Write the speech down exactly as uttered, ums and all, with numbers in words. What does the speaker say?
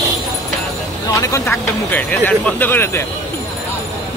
অনেকক্ষণ থাকবে মুখে, বন্ধ করে দে।